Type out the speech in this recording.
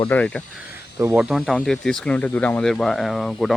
Border এটা। তো Bardhaman town থেকে 30 কিলোমিটার দূরে আমাদের গোডাউন।